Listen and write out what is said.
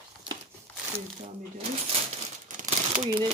Evet, devam ediyoruz. Bu yine.